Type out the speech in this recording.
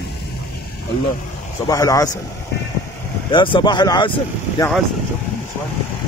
الله، صباح العسل يا صباح العسل يا عسل. شوف النسوان.